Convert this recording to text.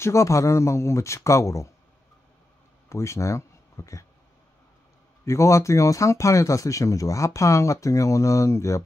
찍어 바르는 방법은 직각으로 보이시나요? 그렇게. 이거 같은 경우는 상판에다 쓰시면 좋아요. 하판 같은 경우는 이제